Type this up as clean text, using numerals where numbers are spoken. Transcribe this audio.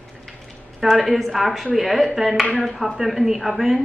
That is actually it. Then we're gonna pop them in the oven.